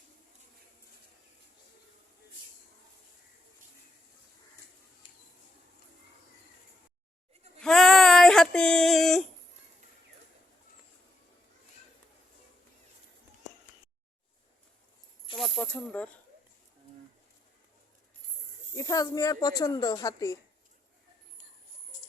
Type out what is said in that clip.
High হাতি। তোমার পছন্দ, ইফাজ মিয়ার পছন্দ হাতি।